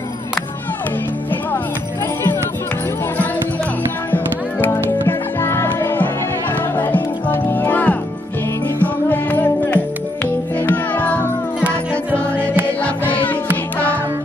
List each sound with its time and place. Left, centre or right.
4.1 s music: left
12.8 s music: centre